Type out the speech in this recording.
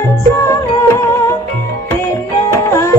Sareng.